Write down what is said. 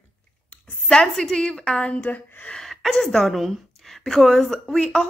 sensitive, and I just don't know, because we all